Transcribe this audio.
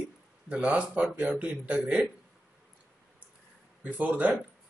The last part we have to integrate. Before that,